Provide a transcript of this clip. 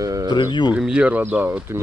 Прев'ю. Прем'єра, да, от.